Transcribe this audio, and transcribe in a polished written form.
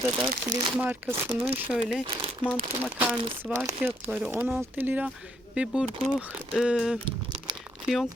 Burada da Filiz markasının şöyle mantı makarnası var. Fiyatları 16 lira ve burgu fiyonk.